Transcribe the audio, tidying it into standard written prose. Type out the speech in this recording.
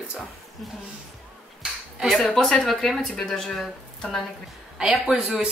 Лицо. После этого крема тебе даже тональный крем. А я пользуюсь.